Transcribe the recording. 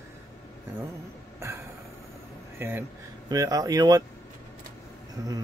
And I mean, you know what?